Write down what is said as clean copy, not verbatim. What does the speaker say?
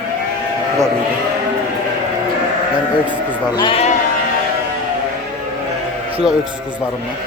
Bu da büyüdü. Benim öksüz kuzularımdan. Şu da öksüz kuzularımdan.